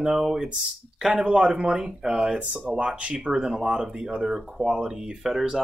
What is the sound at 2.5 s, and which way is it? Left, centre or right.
Speech, right.